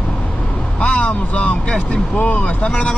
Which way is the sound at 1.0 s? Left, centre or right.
Left.